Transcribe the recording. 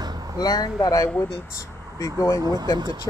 Learned that I wouldn't be going with them to church.